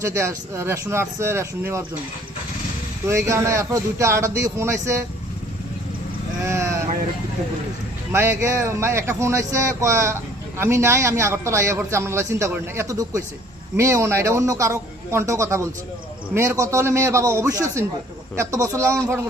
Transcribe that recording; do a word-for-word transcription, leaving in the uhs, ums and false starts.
Ration আসছে ration নেওয়ার জন্য। তো এই কারণে এরপর দুইটা আটটার দিকে ফোন আইছে, আহ, মায়াকে মা- একটা ফোন আইছে, কয়, আমি নাই, আমি আগরতলা আইয়া পড়ছি, আপনারা চিন্তা করেন না, এতটুকু কইছে। মেয়েও না, এটা অন্য কারো কণ্ঠ কথা বলছে। মেয়ের কথা হলে মেয়ের বাবা অবশ্যই চিনবো, এত বছর লালন পালন।